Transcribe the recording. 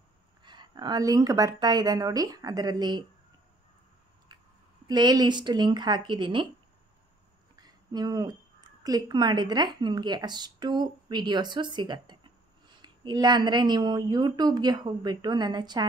Link ಬರ್ತಾ ಇದೆ ನೋಡಿ, ಅದರಲ್ಲಿ play list link ಹಾಕಿದ್ದೀನಿ. ನೀವು ಕ್ಲಿಕ್ ಮಾಡಿದರೆ ನಿಮಗೆ ಅಷ್ಟು ವಿಡಿಯೋಸು ಸಿಗತ್ತೆ. ಇಲ್ಲ ಅಂದರೆ ನೀವು ಯೂಟ್ಯೂಬ್ಗೆ ಹೋಗಿಬಿಟ್ಟು ನನ್ನ.